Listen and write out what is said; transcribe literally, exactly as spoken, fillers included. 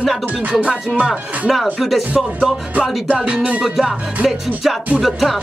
나도 인정하지만 난 그래서 더 빨리 달리는 거야. 내 진짜 뚜렷한.